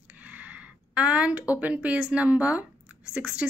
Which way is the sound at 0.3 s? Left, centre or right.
Right.